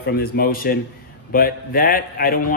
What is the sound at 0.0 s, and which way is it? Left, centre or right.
A man's voice, left.